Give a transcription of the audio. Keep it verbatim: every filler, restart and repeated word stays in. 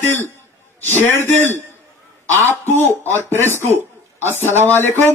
दिल शेर दिल आपको और प्रेस को अस्सलाम वालेकुम।